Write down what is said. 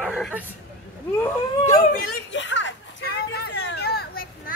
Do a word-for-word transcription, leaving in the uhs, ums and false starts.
Go really, yeah. Turn yourself. Do it with